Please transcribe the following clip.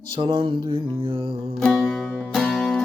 Çalan dünyada.